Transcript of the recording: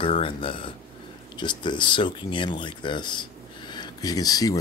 And the just the soaking in like this, because you can see where